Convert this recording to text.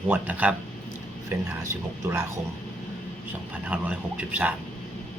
งวดนะครับ เฟ้นหา 16 ตุลาคม 2563